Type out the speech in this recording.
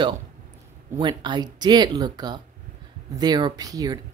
So, when I did look up, there appeared